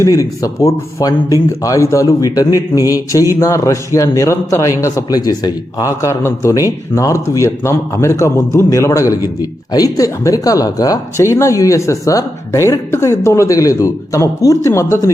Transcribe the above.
Engineering support, funding, ఆయుధాలు వీటన్నిటిని China, Russia నిరంతరాయంగా సప్లై చేశాయి. ఆ కారణంతోనే నార్త్ వియత్నాం అమెరికా ముందు నిలబడగలిగింది. అయితే అమెరికా లాగా చైనా, యుఎస్ఎస్ఆర్ డైరెక్ట్ గా యుద్ధంలో దిగలేదు. తమ పూర్తి మద్దతుని